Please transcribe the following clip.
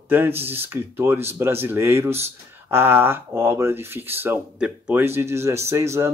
Importantes escritores brasileiros à obra de ficção. Depois de 16 anos.